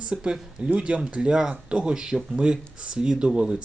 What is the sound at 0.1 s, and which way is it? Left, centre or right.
Speech, centre.